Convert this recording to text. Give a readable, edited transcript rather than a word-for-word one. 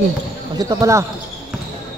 Pasita pala.